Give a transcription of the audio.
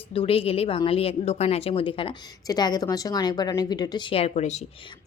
দূরে গেলেই বাঙালি এক দোকান আছে মুদিখানা, সেটা আগে তোমার সঙ্গে অনেকবার অনেক ভিডিওতে শেয়ার করেছি।